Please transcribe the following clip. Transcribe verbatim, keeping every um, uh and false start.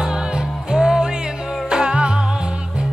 Going around.